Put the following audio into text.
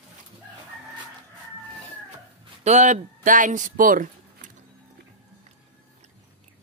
12 times 4.